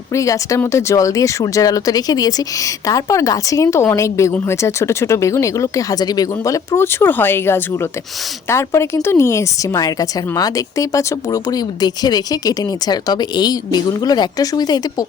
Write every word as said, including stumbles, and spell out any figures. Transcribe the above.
পুরোপুরি গাছটার মধ্যে জল দিয়ে সূর্যের আলোতে রেখে দিয়েছি। তারপর গাছে কিন্তু অনেক বেগুন হয়েছে, আর ছোটো ছোটো বেগুন, এগুলোকে হাজারি বেগুন বলে, প্রচুর হয় এই গাছগুলোতে। তারপরে কিন্তু নিয়ে এসেছি মায়ের কাছে, আর মা দেখতেই পাচ্ছ পুরোপুরি দেখে দেখে কেটে নিচ্ছে। আর তবে এই বেগুনগুলোর একটা সুবিধা, এতে।